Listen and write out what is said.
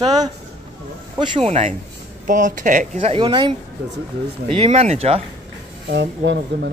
Sir, what's your name? Bartek, is that your name? That's it. That is my Are you manager? One of the managers.